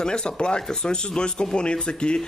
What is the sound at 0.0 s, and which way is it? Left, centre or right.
Speech, left.